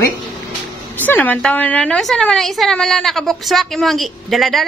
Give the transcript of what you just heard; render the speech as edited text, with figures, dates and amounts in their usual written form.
Isa naman taon na no, isa naman ang isa naman lang nakabukswak imo ang dala-dala.